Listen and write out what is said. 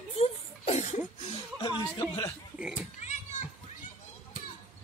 Adiós, cámara.